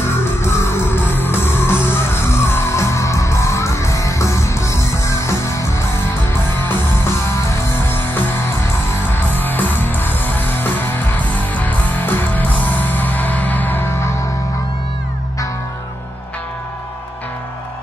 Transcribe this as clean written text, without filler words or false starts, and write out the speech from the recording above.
(no speech)